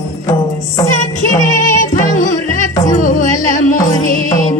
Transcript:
सखी रे भौरा चोला मोरे।